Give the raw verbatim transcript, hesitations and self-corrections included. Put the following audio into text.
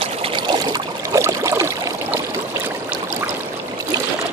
(no speech)